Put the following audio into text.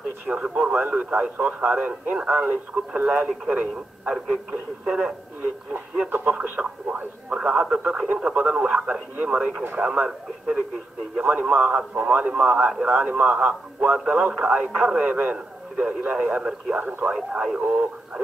Xaqiijiyeen report maalinlowta ay soo saareen in aan laysku tallaali karayn argagixisada iyo jinsiyadda qofka shaksigu haysto. Marka hadda dadka inta badan wax qarxiyey Maraykanka ama argagixisada geystay Yamani ma aha, Soomaali ma aha, Iraani ma aha, waa dalalka ay ka reebeen sida Ilaahay amarkii arrintu ay tahay oo.